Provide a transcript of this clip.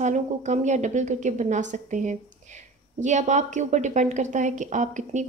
मसालों को कम या डबल करके बना सकते हैं। ये अब आपके ऊपर डिपेंड करता है कि आप कितनी।